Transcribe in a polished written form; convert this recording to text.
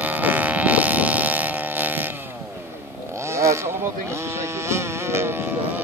Ja, het zijn allemaal dingen.